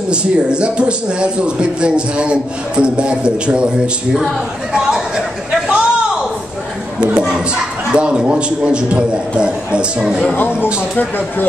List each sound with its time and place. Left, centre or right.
0.1 s a man's voice: right
4.7 s chatter: centre
7.2 s a man's voice: centre
10.6 s speech: left